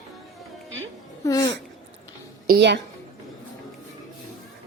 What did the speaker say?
Iya.